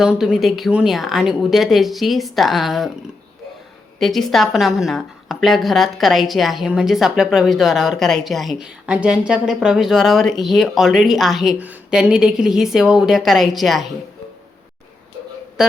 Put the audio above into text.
जाऊन तुम्ही ते घेऊन या आणि उद्या त्याची स्थापना म्हणा आपल्या घरात करायची आहे, म्हणजेच आपल्या प्रवेशद्वारावर करायची आहे. आणि ज्यांच्याकडे प्रवेशद्वारावर हे ऑलरेडी आहे त्यांनी देखील ही सेवा उद्या करायची आहे. तर.